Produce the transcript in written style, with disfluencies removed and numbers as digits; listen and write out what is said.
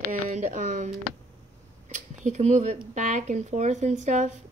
And he can move it back and forth and stuff.